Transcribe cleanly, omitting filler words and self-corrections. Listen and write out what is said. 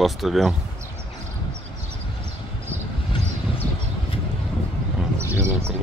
Stovėjo. Viena.